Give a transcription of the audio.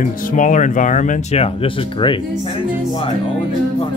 In smaller environments, yeah, this is great. 10 inches wide, all the new components.